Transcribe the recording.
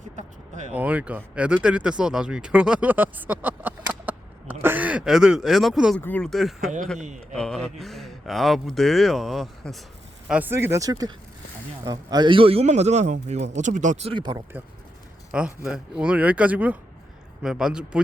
딱 좋다 야. 어, 그러니까 애들 때릴 때 써. 나중에 결혼하고 나서. 애들 애 낳고 나서 그걸로 때려. 다현이 애 때릴 때. 아, 뭐 내야. 아, 쓰레기 내가 치울게. 아니야. 아, 이것만 가져가, 형. 이거 어차피 나 쓰레기 바로 앞이야. 아, 네. 오늘 여기까지고요. 네, 만족.